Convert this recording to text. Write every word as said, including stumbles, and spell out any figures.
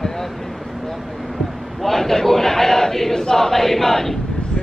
وأن تكون حياتي مصداق إيماني.